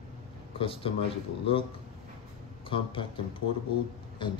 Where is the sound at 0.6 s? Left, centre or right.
Centre.